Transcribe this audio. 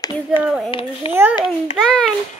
You go in here, and then